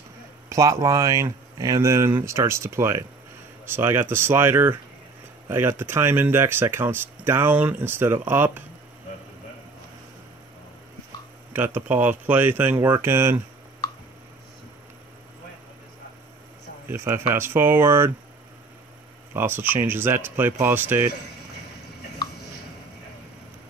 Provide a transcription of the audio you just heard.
Plot line, and then it starts to play. So I got the slider, I got the time index that counts down instead of up. Got the pause play thing working. If I fast forward, it also changes that to play pause state.